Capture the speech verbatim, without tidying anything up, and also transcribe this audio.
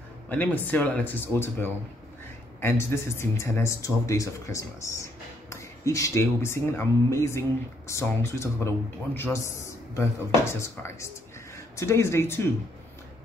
My name is Cyril Alexis Otabil, and this is Team Tennis twelve Days of Christmas. Each day we'll be singing amazing songs which talk about the wondrous birth of Jesus Christ. Today is day two.